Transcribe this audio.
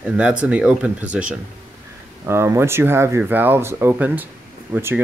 And that's in the open position. Once you have your valves opened, what you're